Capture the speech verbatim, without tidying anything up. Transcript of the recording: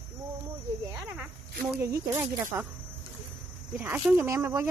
Mua mua về vẽ đó hả? Mua về viết chữ A Di Đà Phật. Chị thả xuống giùm em.